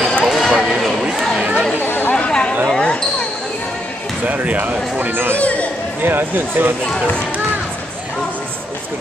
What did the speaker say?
Get cold by the end of the week again, isn't it? I don't know. Saturday, high 29. Yeah, I was going to say Sunday, 30. It's going.